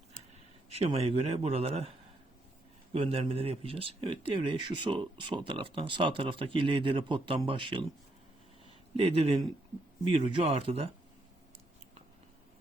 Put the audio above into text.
Şemaya göre buralara göndermeleri yapacağız. Evet, devreye şu sol taraftan, sağ taraftaki LDR pottan başlayalım. LDR'nin bir ucu artıda.